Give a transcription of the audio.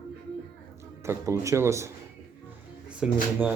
Так вийшло. Сильно мене.